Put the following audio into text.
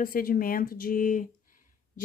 Procedimento de